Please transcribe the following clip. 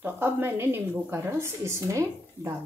तो अब मैंने नींबू का रस इसमें डाल।